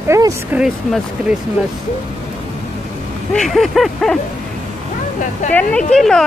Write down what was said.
Christmas, Christmas. Kene iki lho.